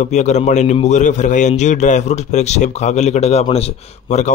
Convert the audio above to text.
पिया गर्म पानी नींबू करके, फिर खाई अंजीर, ड्राई फ्रूट, फिर एक सेब खा के लिकड़ गया अपने वर्कआउट।